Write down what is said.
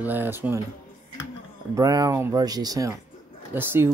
Last winner. Brown versus him. Let's see who.